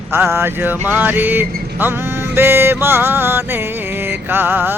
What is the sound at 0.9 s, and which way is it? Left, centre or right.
Music, right.